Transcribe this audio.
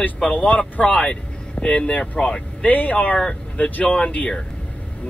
But a lot of pride in their product. They are the John Deere.